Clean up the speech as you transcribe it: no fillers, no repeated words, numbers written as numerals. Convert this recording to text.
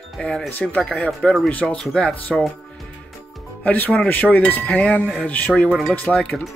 And it seems like I have better results with that. So I just wanted to show you this pan and to show you what it looks like.